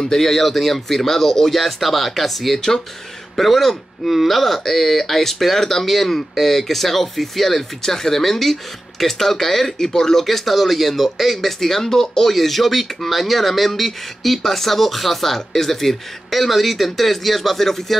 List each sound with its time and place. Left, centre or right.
0.2 s speech: centre
9.9 s speech: centre
10.2 s speech: centre